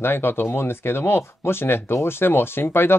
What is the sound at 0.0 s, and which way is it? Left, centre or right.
Speech, left.